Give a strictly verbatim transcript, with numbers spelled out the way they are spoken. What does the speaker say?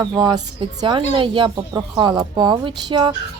Вас спеціально я попрохала Павича.